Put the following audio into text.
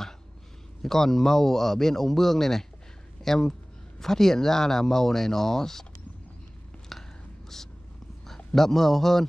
Còn màu ở bên ống bương này này, em phát hiện ra là màu này nó đậm màu hơn.